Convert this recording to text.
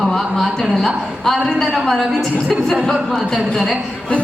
ಮಾತಾಡಲ್ಲ. ಆದ್ರಿಂದ ನಮ್ಮ ರವಿಚಂದ್ರನ್ ಸರ್ ಅವ್ರು ಮಾತಾಡ್ತಾರೆ.